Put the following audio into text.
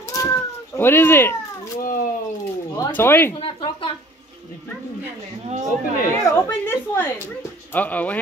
What is it? Whoa. Toy? Una troca. Open it. Here, open this one. Uh-oh, what